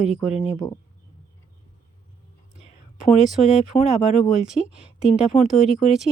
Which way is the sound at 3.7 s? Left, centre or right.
Centre.